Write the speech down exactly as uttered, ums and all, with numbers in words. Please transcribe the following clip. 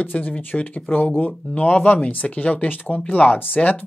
oitocentos e vinte e oito, que prorrogou novamente. Isso aqui já é o texto compilado, certo?